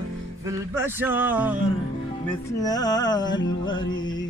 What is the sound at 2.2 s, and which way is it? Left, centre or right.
Speech, centre.